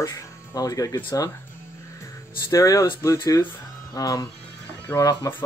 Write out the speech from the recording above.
As long as you got good sun. Stereo, this Bluetooth. Can run off my phone.